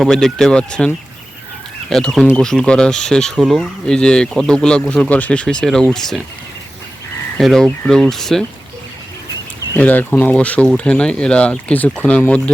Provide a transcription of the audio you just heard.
সবাই দেখতে পাচ্ছেন এতক্ষণ গোসল করা শেষ হলো। এই যে কতগুলা গোসল করা শেষ হয়েছে, এরা উঠছে, এরা উপরে উঠছে। এরা এখন অবশ্য উঠে নাই, এরা কিছুক্ষণের মধ্যে।